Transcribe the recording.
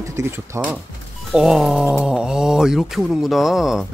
되게 좋다. 와, 이렇게 오는구나.